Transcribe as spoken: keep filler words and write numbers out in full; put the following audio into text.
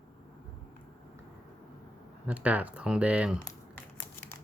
หน้ากากทองแดง